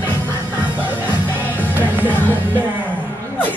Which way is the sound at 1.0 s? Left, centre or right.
Left.